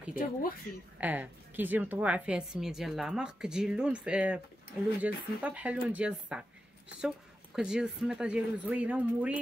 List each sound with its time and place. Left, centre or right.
0.1 s speech: left
1.0 s a woman's voice: centre